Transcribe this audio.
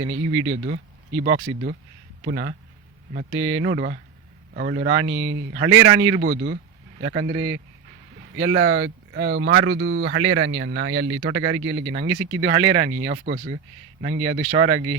ಈ ವಿಡಿಯೋದು, ಈ ಬಾಕ್ಸಿದ್ದು ಪುನಃ. ಮತ್ತು ನೋಡುವ, ಅವಳು ರಾಣಿ ಹಳೇ ರಾಣಿ ಇರ್ಬೋದು, ಯಾಕಂದರೆ ಎಲ್ಲ ಮಾರುವುದು ಹಳೆ ರಾಣಿಯನ್ನು. ಎಲ್ಲಿ ತೋಟಗಾರಿಕೆಯಲ್ಲಿ ನನಗೆ ಸಿಕ್ಕಿದ್ದು ಹಳೆ ರಾಣಿ. ಅಫ್ಕೋರ್ಸ್ ನನಗೆ ಅದು ಶೋರಾಗಿ.